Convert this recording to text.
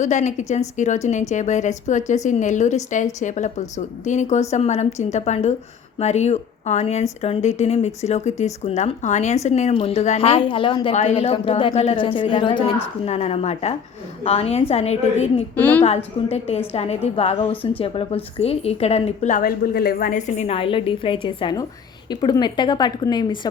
ధరణి kitchens. ఈరోజు నేను చేయబోయే రెసిపీ వచ్చేసి నెల్లూరు స్టైల్ చేపల పులుసు. దీనికోసం మనం చింతపండు మరియు ఆనియన్స్ రెండింటిని మిక్సీలోకి తీసుకుందాం. ఆనియన్స్ నేను ముందుగానే హాయ్ హలో అందరికీ welcome to ఆయిల్లో బ్రౌన్ కలర్ వచ్చే విధంగా వేయించుకున్నాను అనమాట. ఆనియన్స్ అనేటిది నిప్పులో కాల్చుకుంటే టేస్ట్ అనేది బాగా వస్తుంది చేపల పులుసుకి. ఇక్కడ నిప్పులు అవైలబుల్గా లేవు అనేసి నేను ఆయిల్లో డీప్ ఫ్రై చేశాను. ఇప్పుడు మెత్తగా పట్టుకున్న ఈ మిశ్రమం.